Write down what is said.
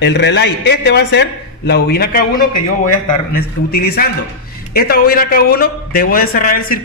El relay. Este va a ser la bobina K1 que yo voy a estar utilizando. Esta bobina K1 debo de cerrar el circuito.